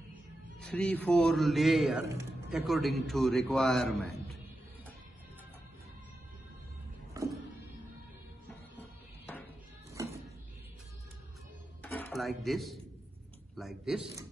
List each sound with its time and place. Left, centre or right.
0.1 s a man's voice: centre
11.8 s a sound: centre
13.6 s a man's voice: centre